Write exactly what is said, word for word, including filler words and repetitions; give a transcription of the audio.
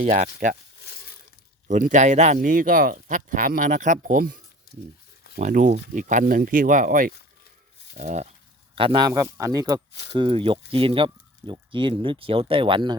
อยากจะ สนใจด้านนี้ก็ทักถามมานะครับผม มาดูอีกพันหนึ่งที่ว่าอ้อย เอ่อ ขาดน้ำครับ อันนี้ก็คือหยกจีนครับหยกจีนหรือเขียวไต้หวันนะ